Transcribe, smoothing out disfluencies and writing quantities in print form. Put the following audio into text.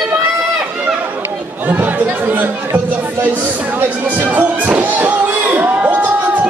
On va peut-être pour une butterfly suplex dans ses comptes. Oh oui, on tente.